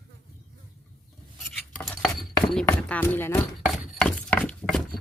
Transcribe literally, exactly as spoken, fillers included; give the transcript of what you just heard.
อันนี้ก็ตามนี่แหละเนาะ